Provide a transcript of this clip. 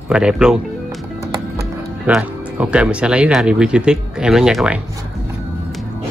Và đẹp luôn. Rồi, ok, mình sẽ lấy ra review chi tiết em nó nha các bạn.